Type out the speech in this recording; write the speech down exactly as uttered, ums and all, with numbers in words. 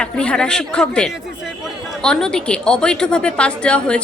চাকরিহারা শিক্ষকদের। অন্যদিকে অবৈধভাবে পাস দেওয়া হয়েছে।